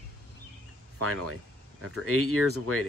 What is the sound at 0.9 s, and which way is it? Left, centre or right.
Speech, right.